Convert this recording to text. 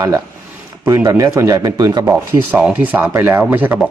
แหละ ปืนแบบนี้ส่วนใหญ่เป็นปืนกระบอกที่ 2 ที่ 3 ไปแล้วไม่ใช่กระบอก